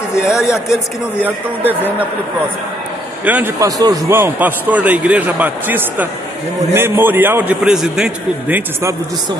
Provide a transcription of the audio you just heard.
Que vieram e aqueles que não vieram estão devendo para o próximo. Grande pastor João, pastor da Igreja Batista Memorial de Presidente Prudente, estado de São